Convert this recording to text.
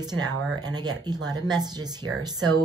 An hour, and I get a lot of messages here. So